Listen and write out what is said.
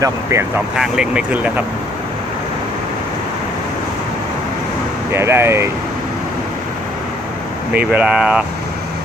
ต้องเปลี่ยนสองข้างเร่งไม่ขึ้นแล้วครับ เดี๋ยวได้ มีเวลา